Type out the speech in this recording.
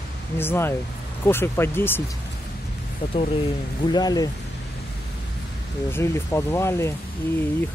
Не знаю, кошек по 10, которые гуляли, жили в подвале, и их